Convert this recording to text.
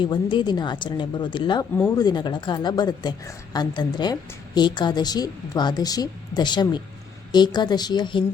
ಒಂದೇ ದಿನ ಆಚರಣೆ ಬರೋದಿಲ್ಲ, 3 ದಿನಗಳ ಕಾಲ ಬರುತ್ತೆ. ಅಂತಂದರೆ ಏಕಾದಶಿ, ದ್ವಾದಶಿ, ದಶಮಿ. ಏಕಾದಶಿಯ ಹಿಂದಿನ.